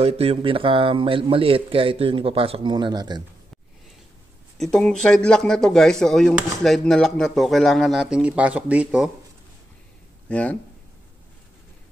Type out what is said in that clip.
Ito yung pinaka maliit, kaya ito yung ipapasok muna natin. Itong side lock na to guys, o yung slide na lock na to, kailangan nating ipasok dito. Ayan.